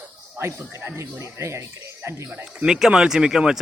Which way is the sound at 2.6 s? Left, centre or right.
Centre.